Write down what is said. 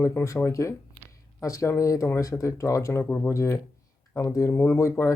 আলাইকুম সবাইকে। আজকে আমি তোমাদের সাথে একটু আলোচনা করব যে আমাদের মূল বই পড়া।